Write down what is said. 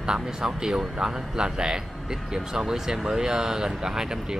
86 triệu, đó rất là rẻ, tiết kiệm so với xe mới gần cả 200 triệu.